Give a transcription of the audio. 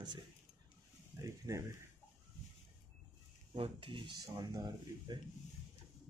से देखने में बहुत ही शानदार व्यू है।